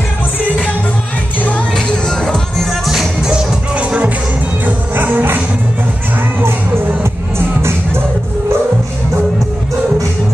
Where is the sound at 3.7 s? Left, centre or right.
Right.